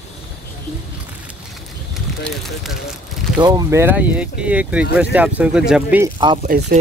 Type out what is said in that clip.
तो मेरा ये कि एक रिक्वेस्ट है आप सभी को, जब भी आप ऐसे।